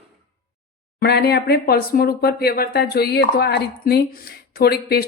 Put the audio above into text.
આમળાને આપણે pulse mode ઉપર ફેરવતા જોઈએ તો આ રીતની થોડીક પેસ્ટ.